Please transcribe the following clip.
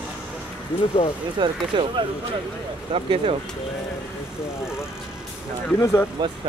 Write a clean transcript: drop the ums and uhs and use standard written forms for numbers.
Dinu sir. Dinu sir कैसे हो sir? आप कैसे हो? Dinu sir. बस।